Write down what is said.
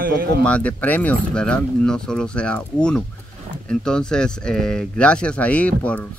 Un poco más de premios, ¿verdad? No solo sea uno. Entonces, gracias ahí por